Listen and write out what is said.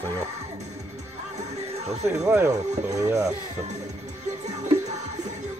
Jo. Tosi rajoittuu jäässä.